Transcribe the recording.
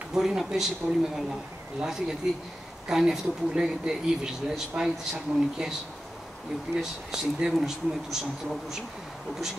Μπορεί να πέσει πολύ μεγάλα λάθη, γιατί κάνει αυτό που λέγεται ύβρις, δηλαδή σπάει τις αρμονικές οι οποίες συνδέουν, ας πούμε, τους ανθρώπους, όπως.